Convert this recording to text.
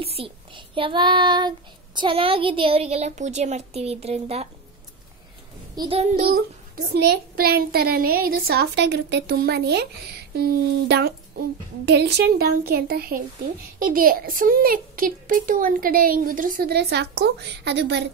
ತುಳಸಿ ಯಾವಾಗ ಚೆನ್ನಾಗಿ ದೇವರಿಗೆಲ್ಲ ಪೂಜೆ ಮಾಡ್ತೀವಿ ಇದರಿಂದ. ಇದೊಂದು ಸ್ನೇಕ್ ಪ್ಲಾಂಟ್ ತರನೇ, ಇದು ಸಾಫ್ಟ್ ಆಗಿರುತ್ತೆ ತುಂಬಾನೇ. ಡೆಲ್ಷನ್ ಡಾಂಕಿ ಅಂತ ಹೇಳ್ತೀವಿ. ಇದು ಸುಮ್ಮನೆ ಕಿಟ್ಬಿಟ್ಟು ಒಂದ್ ಕಡೆ ಹಿಂಗ್ ಉದುರಿಸಿದ್ರೆ ಸಾಕು, ಅದು ಬರುತ್ತೆ.